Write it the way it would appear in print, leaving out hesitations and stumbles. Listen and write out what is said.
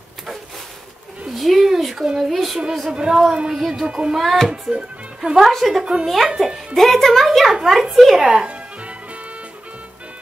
Жіночко, навіщо ви забрали мої документи? Ваши документы? Да это моя квартира!